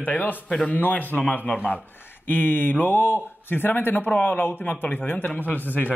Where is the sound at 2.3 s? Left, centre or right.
Left.